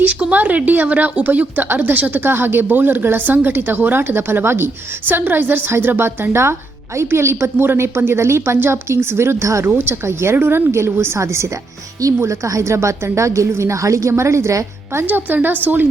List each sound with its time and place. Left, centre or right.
0.0 s a woman's voice: right
7.0 s a woman's voice: right
15.0 s a woman's voice: right